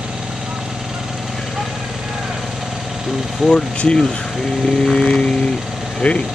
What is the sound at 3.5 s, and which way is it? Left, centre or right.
Speech, left.